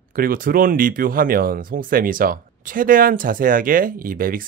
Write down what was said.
그리고 드론 리뷰하면 송쌤이죠. 최대한 자세하게 이 매빅.